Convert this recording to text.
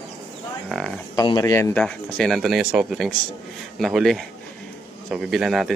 Pang merienda kasi nandun na yung soft drinks na huli. So bibilan natin.